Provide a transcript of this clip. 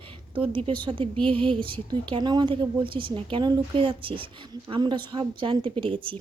তোর দীপের সাথে বিয়ে হয়ে গেছে, তুই কেন আমাদেরকে বলছিস না, কেন লুকিয়ে যাচ্ছিস? আমরা সব জানতে পেরে গেছি।